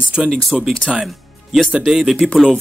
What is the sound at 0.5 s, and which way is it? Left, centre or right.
Speech, centre.